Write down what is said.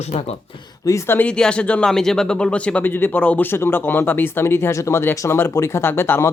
বসে থাকো। তো ইসলামের ইতিহাসের জন্য আমি যেভাবে বলবো সেভাবে যদি পড়ো অবশ্যই তোমরা কমন পাবে। ইসলামের ইতিহাসে তোমাদের 100 নম্বরের পরীক্ষা থাকবে, তার মধ্যে।